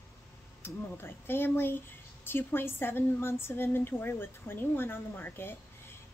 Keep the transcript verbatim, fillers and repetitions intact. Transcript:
Multifamily, two point seven months of inventory with twenty-one on the market.